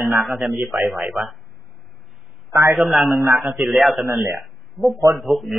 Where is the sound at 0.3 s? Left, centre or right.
Centre.